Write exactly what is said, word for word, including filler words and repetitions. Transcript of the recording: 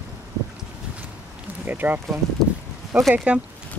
I think I dropped one. Okay, come.